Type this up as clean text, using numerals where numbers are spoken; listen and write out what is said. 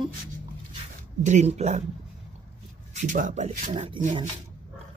Drain plug. Ibabalik na natin yan.